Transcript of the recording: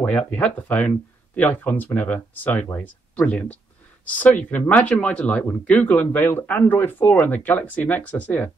Way up you had the phone, the icons were never sideways. Brilliant. So you can imagine my delight when Google unveiled Android 4 and the Galaxy Nexus here.